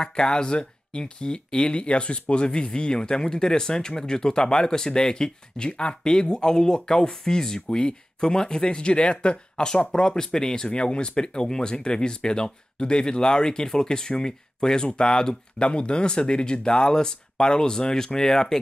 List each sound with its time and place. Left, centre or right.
0.1 s speech: left
1.6 s speech: left; by 18.6 s centre